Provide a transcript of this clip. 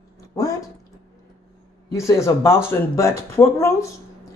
What? You say it's a Boston butt pork roast?